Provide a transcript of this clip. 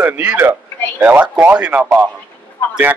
Anilha, ela corre na barra. Tem a